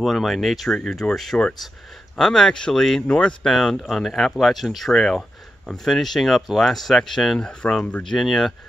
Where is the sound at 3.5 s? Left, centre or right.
Centre.